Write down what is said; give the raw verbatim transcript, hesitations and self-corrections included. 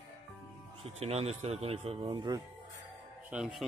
sixteen hundred instead of twenty-five hundred. Samsung.